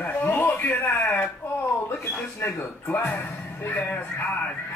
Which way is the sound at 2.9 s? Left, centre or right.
Left.